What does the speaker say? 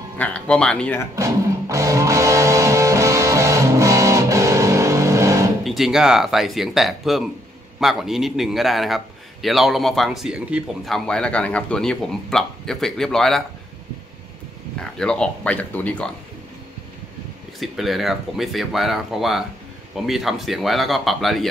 ประมาณนี้นะฮะ จริงๆก็ใส่เสียงแตกเพิ่มมากกว่านี้นิดนึงก็ได้นะครับ เดี๋ยวเรามาฟังเสียงที่ผมทำไว้แล้วกันนะครับ ตัวนี้ผมปรับเอฟเฟกต์เรียบร้อยแล้ว เดี๋ยวเราออกไปจากตัวนี้ก่อน exit ไปเลยนะครับ ผมไม่เซฟไว้แล้วเพราะว่าผมมีทำเสียงไว้แล้วก็ปรับรายละเอียด